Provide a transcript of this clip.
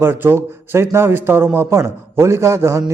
ચોક સહિતના વિસ્તારોમાં પણ હોલિકા દહનની.